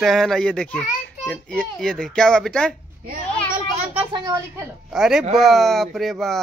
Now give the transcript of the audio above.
हैं ना, ये देखिए, ये देखिए क्या हुआ बेटा? अंकल संगे होली खेलो। अरे बाप रे बाप।